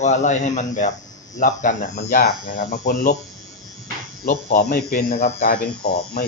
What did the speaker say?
ว่าไล่ให้มันแบบรับกันน่ะมันยากนะครับบางคนลบขอบไม่เป็นนะครับ กลายเป็นขอบไม่